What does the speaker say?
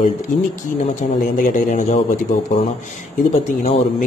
இன்னைக்கு நம்ம சேனலில் எந்த கேட்டகரியான ஜாபை பற்றி பார்க்க போகிறோம்னா, இது பார்த்தீங்கன்னா ஒரு